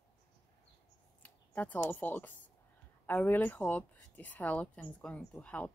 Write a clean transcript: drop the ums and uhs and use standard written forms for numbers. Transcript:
That's all, folks. I really hope this helped and is going to help.